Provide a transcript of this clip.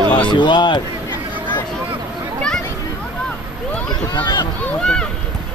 Pass you wide.